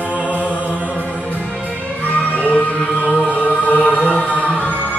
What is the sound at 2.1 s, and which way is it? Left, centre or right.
Music, left.